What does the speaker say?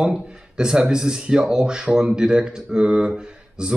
Deshalb ist es hier auch schon direkt so.